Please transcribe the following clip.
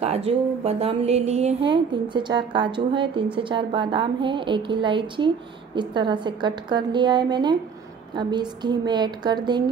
काजू बादाम ले लिए हैं, 3 से 4 काजू है, 3 से 4 बादाम है, एक इलायची इस तरह से कट कर लिया है मैंने। अभी इस घी में ऐड कर देंगे।